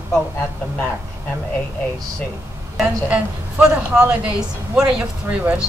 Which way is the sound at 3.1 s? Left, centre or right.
Centre.